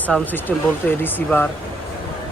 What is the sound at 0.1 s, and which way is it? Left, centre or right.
Speech, centre.